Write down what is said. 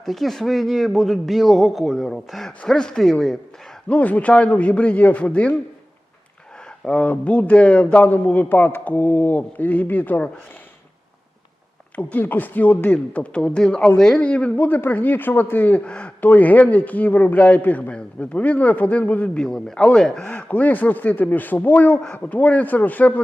Такі свині будуть білого кольору. Схрестили. Ну, звичайно, в гібриді F1 буде в даному випадку інгібітор у кількості 1, тобто один алель, і він буде пригнічувати той ген, який виробляє пігмент. Відповідно, F1 будуть білими. Але коли їх схрестити між собою, утворюється розщеплення.